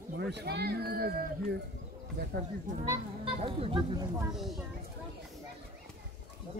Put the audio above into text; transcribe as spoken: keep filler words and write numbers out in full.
মানে সামনে বোধহয় গিয়ে দেখার কিছু। হয়তো।